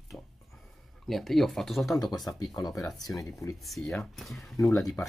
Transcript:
Niente, io ho fatto soltanto questa piccola operazione di pulizia, nulla di